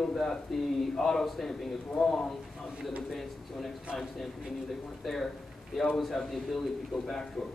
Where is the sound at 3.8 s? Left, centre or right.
Centre.